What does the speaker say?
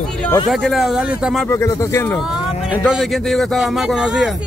O sea que la Odalia está mal porque lo está haciendo. Entonces, ¿quién te dijo que estaba mal cuando hacía?